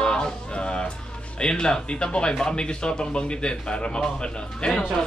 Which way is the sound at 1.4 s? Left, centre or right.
Centre.